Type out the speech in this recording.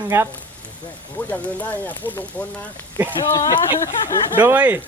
ครับ พูดอย่างอื่นได้อย่าพูดลุงพลนะ โดย